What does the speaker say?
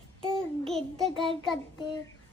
तू गिद्ध काय करते?